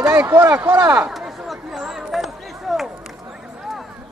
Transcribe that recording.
Dai, ancora, ancora!